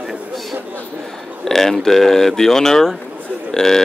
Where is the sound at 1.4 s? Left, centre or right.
Centre.